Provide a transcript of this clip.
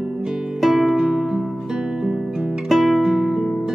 (no speech)